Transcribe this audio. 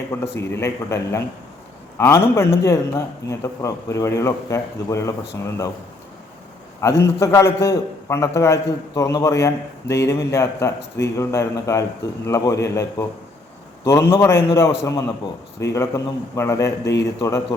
ആയിക്കോട്ടെ, സീരിയലായിക്കോട്ടെ, എല്ലാം ആണും പെണ്ണും ചേരുന്ന ഇങ്ങനത്തെ പരിപാടികളൊക്കെ ഇതുപോലെയുള്ള പ്രശ്നങ്ങളുണ്ടാവും. അത് ഇന്നത്തെ കാലത്ത്, പണ്ടത്തെ കാലത്ത് തുറന്നു പറയാൻ ധൈര്യമില്ലാത്ത സ്ത്രീകളുണ്ടായിരുന്ന കാലത്ത് ഉള്ള പോലെയല്ല ഇപ്പോൾ. തുറന്നു പറയുന്നൊരു അവസരം വന്നപ്പോൾ സ്ത്രീകളൊക്കെ ഒന്നും വളരെ ധൈര്യത്തോടെ.